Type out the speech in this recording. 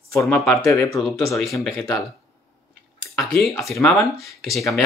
Forma parte de productos de origen vegetal. Aquí afirmaban que si cambiaban